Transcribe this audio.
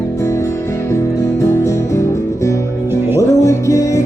What a wicked.